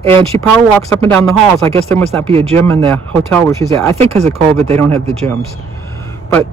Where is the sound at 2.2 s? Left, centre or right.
Centre.